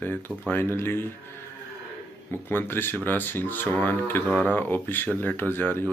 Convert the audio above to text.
हैं। तो फाइनली मुख्यमंत्री शिवराज सिंह चौहान के द्वारा ऑफिशियल लेटर जारी हो।